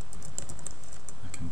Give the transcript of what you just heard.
I can